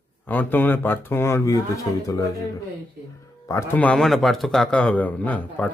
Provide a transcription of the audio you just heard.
আমার তো মনে হয় পার্থ মামার বিয়েতে ছবি তোলা হয়েছিল। পার্থ মামা না, পার্থ কাকা হবে আমার, না?